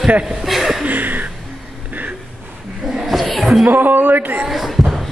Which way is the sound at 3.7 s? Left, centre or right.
Right.